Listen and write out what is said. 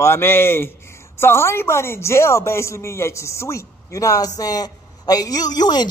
I mean, so Hunnybun in jail basically means that you're sweet. You know what I'm saying? Like you in